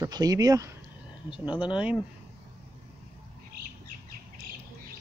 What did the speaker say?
Plebeia is another name.